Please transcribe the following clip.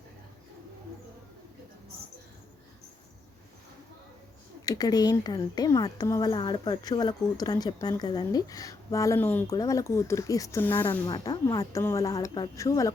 ఇక్కడ ఏంటంటే మా అత్తమ్మ వాళ్ళ ఆడపడుచు వాళ్ళ కూతురు అని చెప్పాను కదండి, వాళ్ళ నోము కూడా వాళ్ళ కూతురికి ఇస్తున్నారనమాట. మా అత్తమ్మ వాళ్ళ ఆడపడుచు వాళ్ళ.